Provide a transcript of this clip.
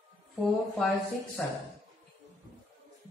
4, 5, 6, 7.